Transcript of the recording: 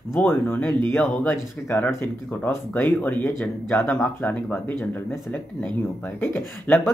वो इन्होंने लिया होगा, जिसके कारण से इनकी कट ऑफ गई और ये ज़्यादा मार्क्स लाने के बाद भी जनरल में सिलेक्ट नहीं हो पाए, ठीक है। लगभग।